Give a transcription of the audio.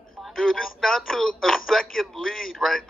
Dude, it's down to a second lead right